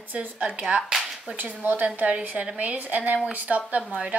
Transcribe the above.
This is a gap which is more than 30 centimeters, and then we stop the motor.